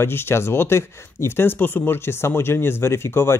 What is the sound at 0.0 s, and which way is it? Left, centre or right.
Speech, left.